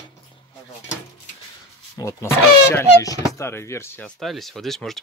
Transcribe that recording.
Пожалуйста. Вот у нас торчальные еще и старые версии остались. Вот здесь можете.